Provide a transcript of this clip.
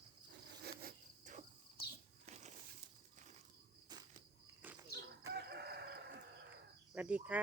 สวัสดีค่ะ